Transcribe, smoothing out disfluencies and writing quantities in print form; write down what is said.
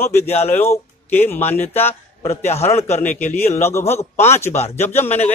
विद्यालयों के मान्यता प्रत्याहरण करने के लिए लगभग 5 बार जब जब मैंने।